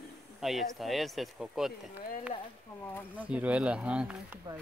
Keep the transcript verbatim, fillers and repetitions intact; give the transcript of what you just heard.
Ahí está, ese es jocote. Ciruela, como no Ciruela, ajá.